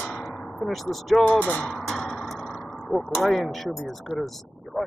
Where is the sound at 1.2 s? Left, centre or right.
Left.